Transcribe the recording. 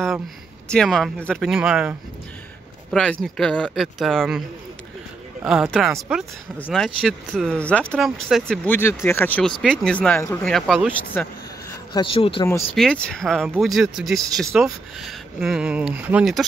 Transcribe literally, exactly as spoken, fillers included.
Тема, я так понимаю, праздника — это а, транспорт. Значит, завтра, кстати, будет, я хочу успеть, не знаю, насколько у меня получится, хочу утром успеть, будет в десять часов, ну, не то.